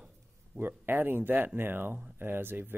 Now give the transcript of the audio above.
We're adding that now as a